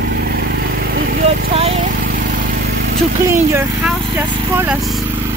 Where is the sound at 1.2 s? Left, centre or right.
Right.